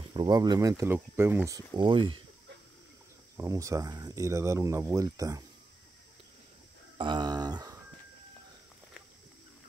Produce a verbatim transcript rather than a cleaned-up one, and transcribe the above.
Probablemente lo ocupemos hoy. Vamos a ir a dar una vuelta a